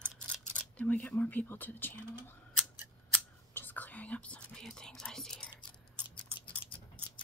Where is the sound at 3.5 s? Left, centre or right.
Left.